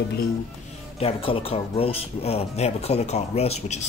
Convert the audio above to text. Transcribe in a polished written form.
Blue. They have a color called Rust. They have a color called Rust, which is